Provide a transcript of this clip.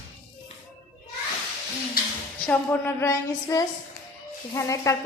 সম্পূর্ণ drawing space. এখানে।